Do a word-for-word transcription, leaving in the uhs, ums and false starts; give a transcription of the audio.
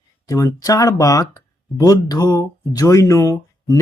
যেমন চার্বাক, বৌদ্ধ, জৈন।